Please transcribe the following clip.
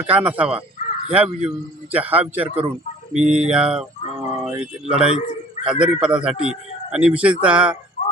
का नसावा हा विचार करून मी या लढाई खासदारी पदासाठी आणि विशेषतः.